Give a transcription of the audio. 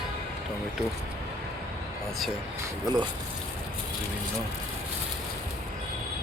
Tomato আছে, এগুলো বিভিন্ন।